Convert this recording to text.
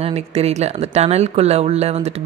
எனக்கு தெரியல. அந்த டனல்குள்ளே உள்ளே வந்துட்டு.